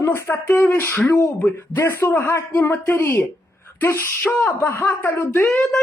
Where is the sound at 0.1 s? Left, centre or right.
Left.